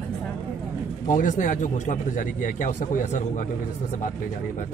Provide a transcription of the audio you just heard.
कांग्रेस ने आज जो घोषणा पत्र जारी किया है, क्या उसका कोई असर होगा, क्योंकि जिस तरह से बात कही जा रही है?